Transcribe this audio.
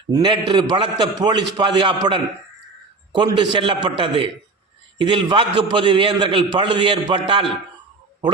நேற்று பலத்த போலீஸ் பாதுகாப்புடன் கொண்டு செல்லப்பட்டது. இதில் வாக்குப்பதிவு இயந்திரங்கள் பழுது ஏற்பட்டால்.